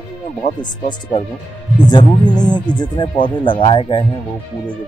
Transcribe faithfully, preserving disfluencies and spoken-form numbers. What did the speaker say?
मैं बहुत स्पष्ट कर दूं कि ज़रूरी नहीं है कि जितने पौधे लगाए गए हैं वो पूरे के।